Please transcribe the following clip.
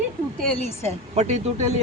તૂટેલી છે. પટ્ટી તૂટેલી.